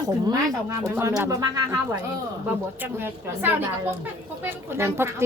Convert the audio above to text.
ขม มาเจ้างาม ขมอำลำ บ่มาหาเฮาบ่นี่บ่บดจังแม่จน เช้านี่ก็ป๊อกแป๊กป๊อกแป๊กคน แกงผัก